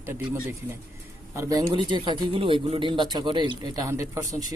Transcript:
একটা ডিমও দেখি নাই। আর বেঙ্গলি যে পাখিগুলো, এগুলো ডিম বাচ্চা করে, এটা 100% শিওর।